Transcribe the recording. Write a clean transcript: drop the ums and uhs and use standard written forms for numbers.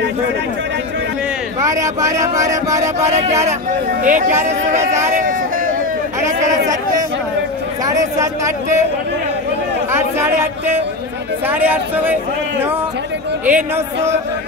12 12 12 12 12 11 1 1100 1000 अरे 7 7.5 8 8 8.5 850 9 ए 900।